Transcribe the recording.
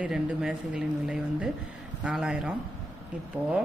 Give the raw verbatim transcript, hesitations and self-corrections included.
ரெண்டு மேசைகளின் விலை வந்து நாலாயிரம். இப்போது.